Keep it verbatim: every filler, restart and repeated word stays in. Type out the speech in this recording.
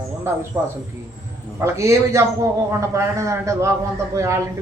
ఉండా విశ్వాసులకి. వాళ్ళకి ఏమి చెప్పుకోకుండా ప్రకటన అంటే లోకం అంతా పోయి వాళ్ళ ఇంటి.